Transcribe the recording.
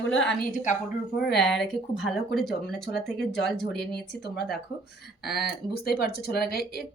আমি এই যে কাপড়ের উপর রেখে খুব ভালো করে মানে ছোলা থেকে জল ঝরিয়ে নিয়েছি। তোমরা দেখো, বুঝতেই পারছো ছোলার গায়ে।